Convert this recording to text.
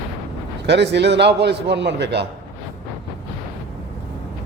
ಕರೆಸಿ, ಇಲ್ಲದ್ರೆ ನಾವು ಪೊಲೀಸ್ ಫೋನ್ ಮಾಡಬೇಕಾ?